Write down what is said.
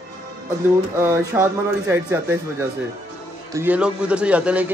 अंदरून शादमान वाली साइड से आता है इस वजह से। तो ये लोग भी उधर से ही आते हैं, लेकिन।